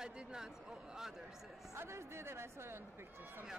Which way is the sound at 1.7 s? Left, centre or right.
Right.